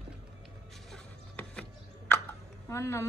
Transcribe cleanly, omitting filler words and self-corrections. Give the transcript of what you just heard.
Wannan.